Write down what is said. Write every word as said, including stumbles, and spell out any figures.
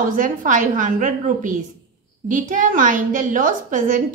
thousand five hundred rupees. Determine the loss percentage.